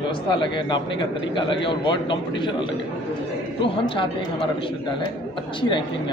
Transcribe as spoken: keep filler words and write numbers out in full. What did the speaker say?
व्यवस्था अलग है, नापने का तरीका अलग है और वर्ल्ड कंपटीशन अलग है। तो हम चाहते हैं कि हमारा विश्वविद्यालय अच्छी रैंकिंग में।